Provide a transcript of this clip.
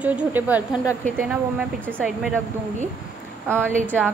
जो छोटे बर्तन रखे थे ना वो मैं पीछे साइड में रख दूँगी ले जा।